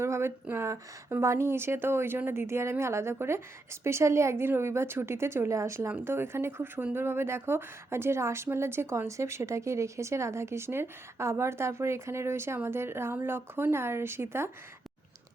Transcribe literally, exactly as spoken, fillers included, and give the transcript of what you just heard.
সুন্দরভাবে বানিয়েছে, তো ওই জন্য দিদি আর আমি আলাদা করে স্পেশালি একদিন রবিবার ছুটিতে চলে আসলাম। তো এখানে খুব সুন্দরভাবে দেখো যে রাসমেলার যে কনসেপ্ট সেটাকে রেখেছে রাধাকৃষ্ণের। আবার তারপরে এখানে রয়েছে আমাদের রাম লক্ষ্মণ আর সীতা।